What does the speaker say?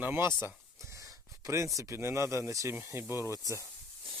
Маса. В принципі, не треба нічим і боротися.